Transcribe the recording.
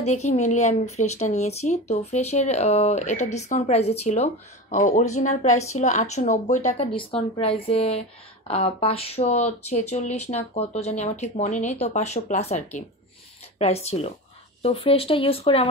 দেখি মেনলি আমি ফ্রেশটা নিয়েছি। তো ফ্রেশের এটা ডিসকাউন্ট প্রাইসে ছিল, অরিজিনাল প্রাইস ছিল 890 টাকা, ডিসকাউন্ট প্রাইসে 546 না কত জানি আমার ঠিক মনে নেই, তো 500 প্লাস আর কি প্রাইস ছিল। তো ফ্রেশটা ইউজ করে আমার